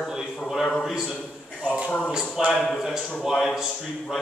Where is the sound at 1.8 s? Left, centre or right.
Left.